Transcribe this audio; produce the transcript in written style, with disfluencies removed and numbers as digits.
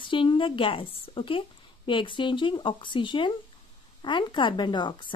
Exchanging the gas. Okay, we are exchanging oxygen and carbon dioxide.